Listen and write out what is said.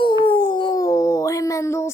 Oo, hemen de.